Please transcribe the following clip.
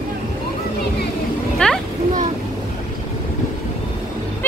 Ha?